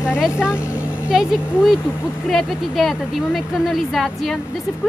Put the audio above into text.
Хареса. Тези, които подкрепят идеята да имаме канализация, да се включат.